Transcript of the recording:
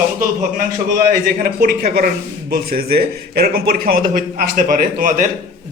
সমতল ভগ্নাংশগুলো এই যে এখানে পরীক্ষা করার বলছে যে এরকম পরীক্ষা আমাদের আসতে পারে তোমাদের।